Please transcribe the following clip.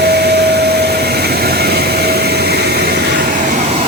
(no speech)